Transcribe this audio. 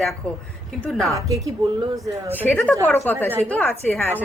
দেখো, কিন্তু না। কে কি বললো সেটা তো বড় কথা, সে তো আছে, হ্যাঁ।